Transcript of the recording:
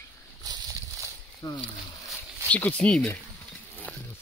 Przykucnijmy.